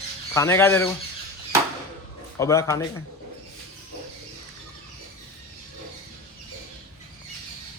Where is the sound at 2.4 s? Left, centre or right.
Centre.